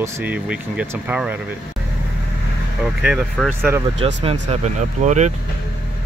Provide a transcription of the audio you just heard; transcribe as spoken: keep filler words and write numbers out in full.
We'll see if we can get some power out of it. Okay, the first set of adjustments have been uploaded.